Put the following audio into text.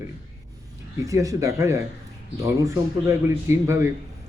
ইতিহাসে দেখা যায় ধর্ম সম্প্রদায়গুলি তিনভাবে।